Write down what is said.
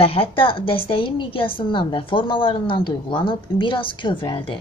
Və hətta dəstəyin miqyasından və formalarından duyğulanıb biraz kövrəldi.